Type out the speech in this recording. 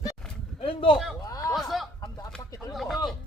엔도. 좋았어. 한번 앞바퀴 돌고.